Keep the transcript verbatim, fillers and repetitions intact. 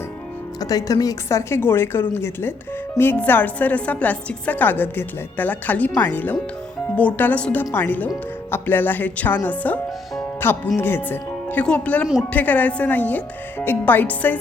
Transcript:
आता इथं मी एकसारखे गोळे करून घेतलेत. मी एक जाडसर असा प्लास्टिकचा कागद घेतला आहे, त्याला खाली पाणी लावून, बोटालासुद्धा पाणी लावून आपल्याला हे छान असं थापून घ्यायचं आहे. हे खूप आपल्याला मोठे करायचे नाही आहेत, एक बाईट साईज.